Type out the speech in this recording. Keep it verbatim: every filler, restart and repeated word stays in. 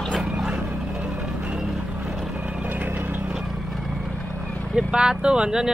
ए बाटो भन्छ नि।